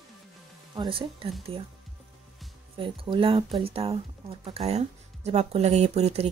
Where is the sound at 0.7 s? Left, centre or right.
Centre.